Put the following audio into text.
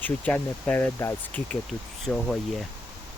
Чуття не передать, скільки тут всього є.